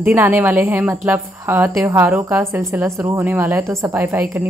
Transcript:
दिन आने वाले हैं, मतलब त्योहारों का सिलसिला शुरू होने वाला है, तो सफाई वफाई करनी।